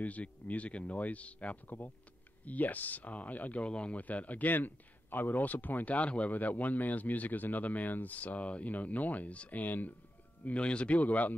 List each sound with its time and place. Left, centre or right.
0.0 s speech: left
10.4 s speech: left